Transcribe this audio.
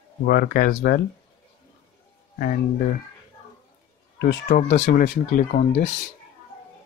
work as well. And to stop the simulation, click on this.